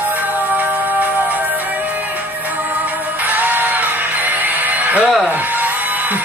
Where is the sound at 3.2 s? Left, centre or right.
Right.